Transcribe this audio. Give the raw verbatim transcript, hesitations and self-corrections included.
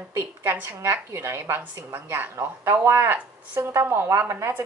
ติดกันชะงักอยู่ในบางสิ่งบางอย่างเนาะแต่ว่าซึ่งต้องมองว่ามันน่าจะ